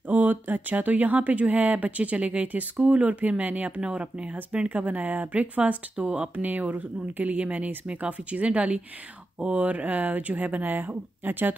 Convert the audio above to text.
और अच्छा, तो यहाँ पे जो है बच्चे चले गए थे स्कूल और फिर मैंने अपना और अपने हस्बैंड का बनाया ब्रेकफास्ट। तो अपने और उनके लिए मैंने इसमें काफ़ी चीज़ें डाली और जो है बनाया। अच्छा।